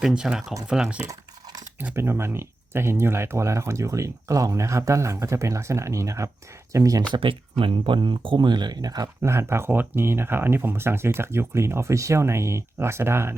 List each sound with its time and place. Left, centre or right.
0.0 s speech: centre
2.0 s speech: right
7.1 s speech: right
9.2 s speech: right